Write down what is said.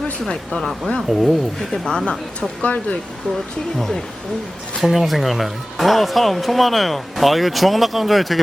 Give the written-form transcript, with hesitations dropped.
수가 있더라고요. 오. 되게 많아. 젓갈도 있고 튀김도 있고. 통영 생각나네. 와, 사람 엄청 많아요. 아, 이거 중앙닭강정이 되게.